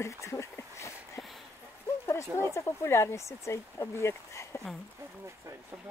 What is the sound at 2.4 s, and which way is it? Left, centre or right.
Speech, left.